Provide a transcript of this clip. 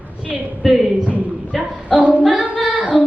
시, 시작. Oh mama, oh.